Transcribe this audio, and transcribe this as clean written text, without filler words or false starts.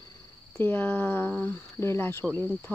Thì để lại số điện thoại.